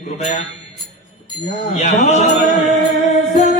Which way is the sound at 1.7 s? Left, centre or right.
Left.